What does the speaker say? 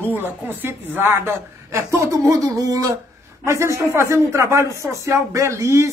Lula, conscientizada, é todo mundo Lula, mas eles estão fazendo um trabalho social belíssimo.